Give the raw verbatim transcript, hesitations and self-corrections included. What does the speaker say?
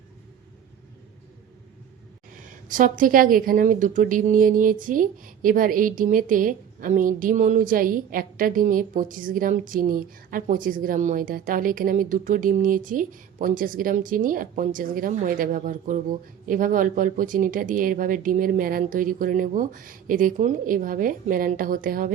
সব থেকে আগে এখানে আমি দুটো ডিম নিয়ে নিয়েছি। এবার এই ডিমেতে আমি ডিম অনুযায়ী একটা ডিমে পঁচিশ গ্রাম চিনি আর পঁচিশ গ্রাম ময়দা, তাহলে এখানে আমি দুটো ডিম নিয়েছি, পঞ্চাশ গ্রাম চিনি আর পঞ্চাশ গ্রাম ময়দা ব্যবহার করব। এভাবে অল্প অল্প চিনিটা দিয়ে এভাবে ডিমের ম্যারান তৈরি করে নেব। এ দেখুন, এভাবে ম্যারানটা হতে হবে।